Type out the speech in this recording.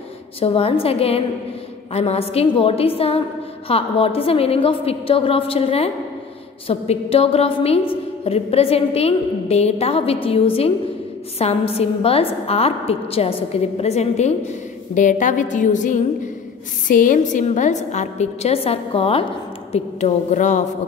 So once again I am asking, what is the meaning of pictograph, children? So pictograph means representing data with using some symbols or pictures. Okay, representing data with using same symbols or pictures are called pictograph.